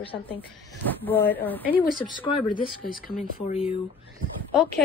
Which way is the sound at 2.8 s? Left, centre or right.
Left.